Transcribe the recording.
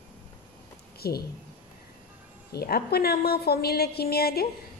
Okey. Apa nama formula kimia dia?